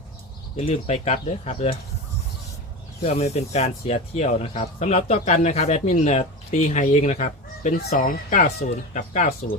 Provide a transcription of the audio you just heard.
อย่าลืมไปกลับด้วยครับเด้อ เพื่อไม่เป็นการเสียเที่ยวนะครับสำหรับตัวกันนะครับแอดมินตีให้เองนะครับ เป็น 290 กับ 90